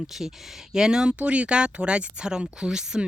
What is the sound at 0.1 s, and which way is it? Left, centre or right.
Speech, centre.